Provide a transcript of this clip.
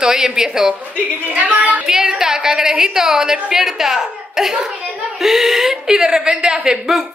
Y empiezo. Despierta, cangrejito, despierta. Y de repente hace ¡bum!